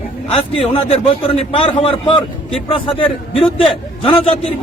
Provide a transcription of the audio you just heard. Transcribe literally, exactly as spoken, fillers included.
আজকে ওনাদের বৈতরণী পার হওয়ার পর তিপ্রাসাদের বিরুদ্ধে, জনজাতির।